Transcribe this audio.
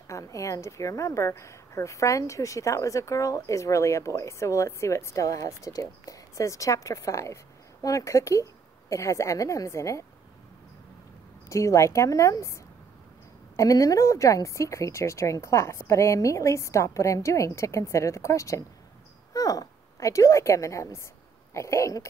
And if you remember, her friend who she thought was a girl is really a boy. So let's see what Stella has to do. It says, Chapter 5. Want a cookie? It has M&M's in it. Do you like M&M's? I'm in the middle of drawing sea creatures during class, but I immediately stop what I'm doing to consider the question. Oh, I do like M&M's, I think.